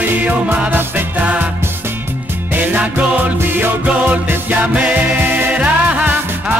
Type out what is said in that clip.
Η ομάδα φετά. Ένα γκολ, δύο γκολ, τέτοια μέρα.